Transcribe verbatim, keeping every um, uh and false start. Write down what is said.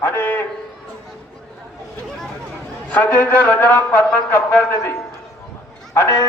आणि सचिन राजाराम पाटण कामगार निधी आणि.